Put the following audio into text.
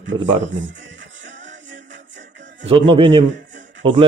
Bezbarwnym. Z odnowieniem.